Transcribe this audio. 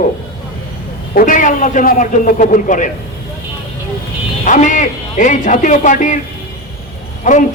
ওটাই আল্লাহ যেন আমার জন্য কবুল করেন। আমি এই জাতীয় পার্টির এবং